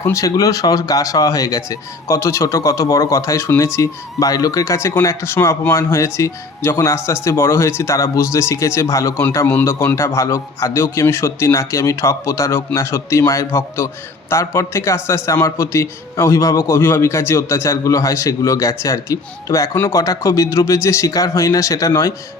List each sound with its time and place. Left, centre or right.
0.0 s a man's voice: left